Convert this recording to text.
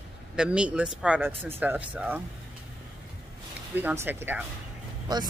The meatless products and stuff. So we're gonna check it out. What's